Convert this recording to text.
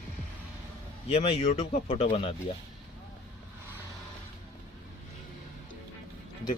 ये मैं YouTube का फोटो बना दिया। देखो।